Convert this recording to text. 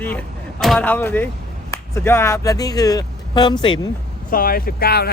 เอามาทำแบบนี้ สุดยอดครับ และนี่คือเพิ่มสินซอย 19 นะ